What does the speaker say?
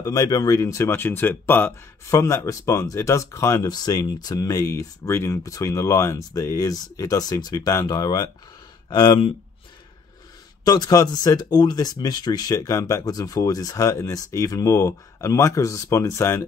But maybe I'm reading too much into it. But from that response, it does kind of seem to me, reading between the lines, that it does seem to be Bandai, right? Dr. Cards has said, all of this mystery shit going backwards and forwards is hurting this even more. And Micah has responded saying,